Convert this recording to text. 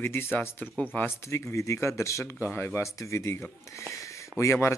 विधि शास्त्र को वास्तविक विधि का दर्शन कहा है, वास्तविक विधि का। वही हमारा।